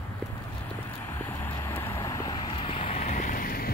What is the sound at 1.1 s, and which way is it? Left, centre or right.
Vehicle, centre.